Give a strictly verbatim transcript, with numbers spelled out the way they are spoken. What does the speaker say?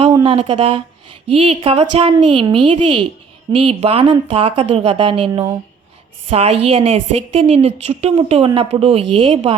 ఉన్నాను కదా. ఈ కవచాన్ని మీరి నీ బాణం తాకదు కదా నిన్ను. సాయి అనే శక్తి నిన్ను చుట్టుముట్టు ఉన్నప్పుడు ఏ బాణం.